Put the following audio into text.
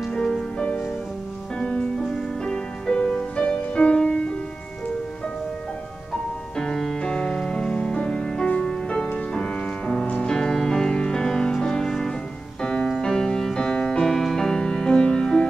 (no speech)